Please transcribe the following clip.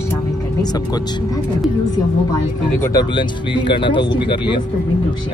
सब कुछ। दीदी को टर्बुलेंस फील करना था, वो भी कर लिया।